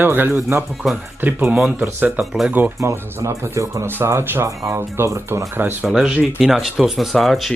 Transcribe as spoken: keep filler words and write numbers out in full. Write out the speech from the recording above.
Evo ga, ljudi, napokon triple monitor setup Lego. Malo sam se napatio oko nosača, ali dobro to na kraju sve leži. Inače, to su nosači.